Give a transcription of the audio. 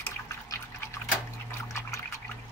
(no speech)